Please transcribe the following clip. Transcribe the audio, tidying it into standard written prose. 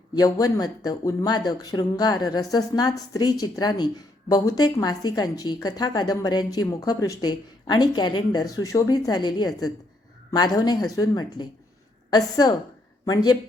यौवनमत्त, उन्मादक, शृंगार रसस्नात स्त्रीचित्रांनी बहुतेक मासिकांची, कथा कादंबऱ्यांची मुखपृष्ठे आणि कॅलेंडर सुशोभित झालेली असत. माधवने हसून म्हटले, "अस्सं म्हणजे?